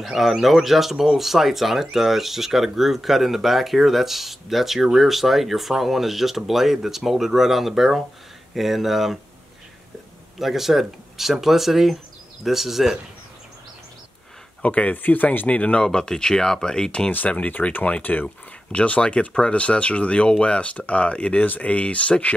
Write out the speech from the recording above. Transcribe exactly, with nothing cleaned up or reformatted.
Uh, no adjustable sights on it. Uh, it's just got a groove cut in the back here. That's, that's your rear sight. Your front one is just a blade that's molded right on the barrel. And um, like I said, simplicity, this is it. Okay, a few things you need to know about the Chiappa eighteen seventy-three twenty-two. Just like its predecessors of the Old West, uh, it is a six-shot.